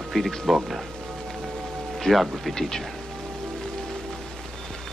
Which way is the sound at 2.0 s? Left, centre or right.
Centre.